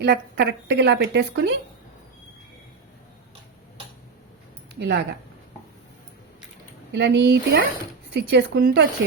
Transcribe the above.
ఇలా కరెక్ట్గా ఇలా పెట్టేసుకుని ఇలాగా ఇలా నీట్గా స్టిచ్ చేసుకుంటూ వచ్చేయాలి.